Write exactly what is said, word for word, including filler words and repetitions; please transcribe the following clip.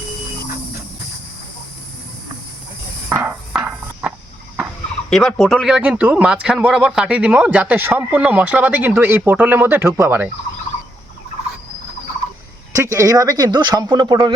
এবার পটলগুলা কিন্তু মাঝখান বরাবর কাটিয়ে দিব, যাতে সম্পূর্ণ মশলাপাতি কিন্তু এই পটলের মধ্যে ঢুকতে পারে। ঠিক এইভাবে কিন্তু সম্পূর্ণ পটল।